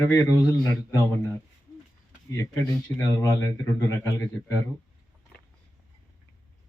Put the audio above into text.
20 రోజులు నడుద్దామన్నారు. ఎక్కడి నుంచి నడవాలంటే రెండు రకాలుగా చెప్పారు.